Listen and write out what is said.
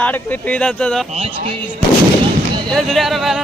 ଆଡ଼େ ତୁଇ ଯାଉଛ ତ। ଏ ଜୁଡ଼ିଆର।